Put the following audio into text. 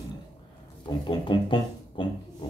Pum, pum, pum, pum, pum.